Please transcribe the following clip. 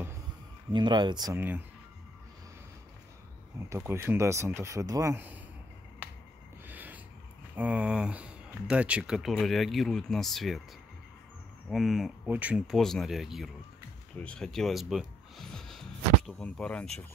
Не нравится мне вот такой Hyundai Santa Fe 2. Датчик, который реагирует на свет, он очень поздно реагирует. То есть хотелось бы, чтобы он пораньше.